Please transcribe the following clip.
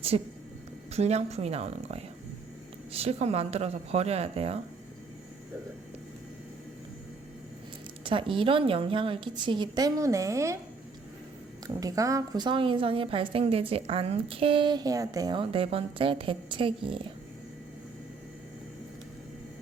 즉 불량품이 나오는 거예요. 실컷 만들어서 버려야 돼요. 자, 이런 영향을 끼치기 때문에 우리가 구성인선이 발생되지 않게 해야 돼요. 네 번째 대책이에요.